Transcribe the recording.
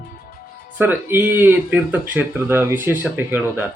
Sir, ಈ ತೀರ್ಥಕ್ಷೇತ್ರದ ವಿಶೇಷತೆ ಹೇಳುವುದಾದ್ರೆ?